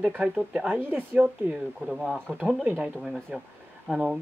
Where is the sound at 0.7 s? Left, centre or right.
Right.